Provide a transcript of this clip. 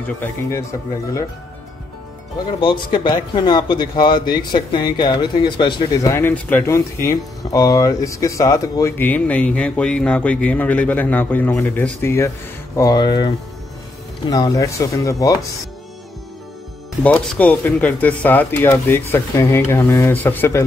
जो पैकिंग है सब रेगुलर। अगर बॉक्स के बैक में मैं आपको देख सकते हैं कि everything specially design in Splatoon theme, और इसके साथ कोई गेम नहीं है, कोई ना कोई गेम अवेलेबल है, ना कोई उन्होंने डिस्क दी है। और now let's open the box. Box को ओपन करते साथ ही आप देख सकते हैं कि हमें सबसे पहले।